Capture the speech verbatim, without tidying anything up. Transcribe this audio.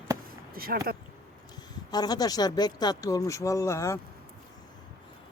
Dışarıda. Arkadaşlar bek tatlı olmuş vallahi.